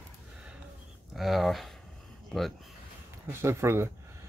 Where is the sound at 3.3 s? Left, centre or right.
Right.